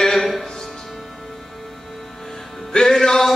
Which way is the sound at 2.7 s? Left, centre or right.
Centre.